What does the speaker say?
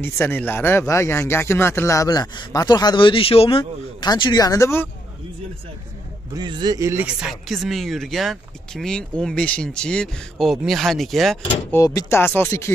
Konditsionerlari va yangi akkumulyatorlar bilan. Motor ходовойda ish yo'qmi? Qancha yurgan edi bu? 158 ming. 158 ming yurgan, 2015-yil. Xo'p, mexanika. Xo'p, bitta asosiy.